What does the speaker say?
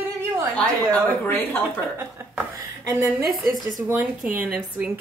it if you want to. I'm a great helper. And then this is just one can of Sweet.